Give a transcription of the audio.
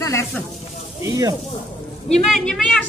再来四。哎呀，你们要是。